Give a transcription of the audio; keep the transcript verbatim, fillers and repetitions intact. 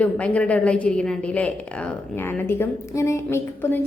ഭയങ്കര ഡള്ളായിട്ടിരിക്കുന്നുണ്ട് അല്ലേ? ഞാനധികം ഇങ്ങനെ മേക്കപ്പ് ഒന്നും.